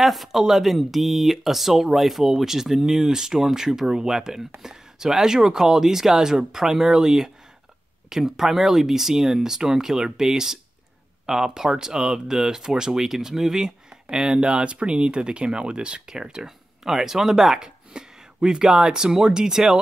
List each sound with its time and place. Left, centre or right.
0.0 s speech: centre
17.6 s speech: right